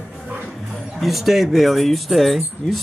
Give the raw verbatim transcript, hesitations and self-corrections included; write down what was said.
You stay, Bailey. You stay. You